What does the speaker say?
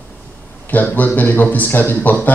Che ha due beni confiscati importanti.